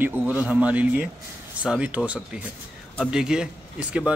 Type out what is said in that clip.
Overall हमारे लिए साबित हो सकती है। अब देखिए इसके बारे।